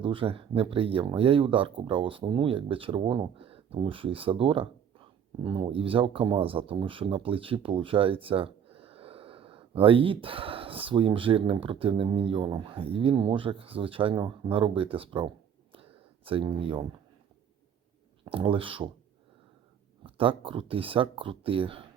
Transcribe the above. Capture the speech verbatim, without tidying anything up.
Дуже неприємно. Я і ударку брав основну, якби червону, тому що Ісадора. Ну, і взяв КамАЗа, тому що на плечі виходить Аїд своїм жирним противним міньйоном. І він може, звичайно, наробити справ цей міньйон. Але що? Так крути, сяк крути.